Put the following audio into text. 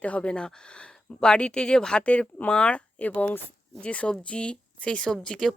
হবে না। বাড়িতে যে ভাতের মাড় এবং যে সবজি, সেই সবজিকে।